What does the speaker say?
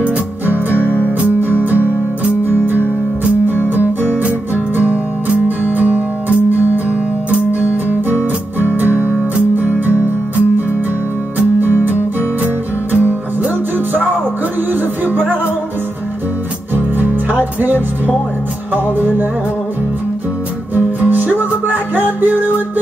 I was a little too tall, could have used a few pounds. Tight pants points, hardly renowned. She was a black-haired beauty with